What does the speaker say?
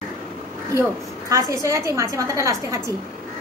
ইয়ো খাওয়া শেষ হয়ে গেছে, মাছের মাথাটা লাস্টে খাচ্ছি।